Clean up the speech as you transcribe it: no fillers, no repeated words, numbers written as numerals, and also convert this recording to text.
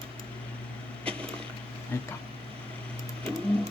Ahí está.